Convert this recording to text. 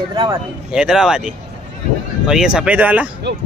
हैदराबादी। और ये सफ़ेद वाला?